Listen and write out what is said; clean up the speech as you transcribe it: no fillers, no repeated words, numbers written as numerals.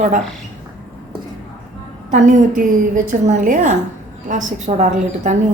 Soda தண்ணி ஊற்றி வச்சுருந்தோம் இல்லையா, plastic soda 1/2 litre தண்ணி.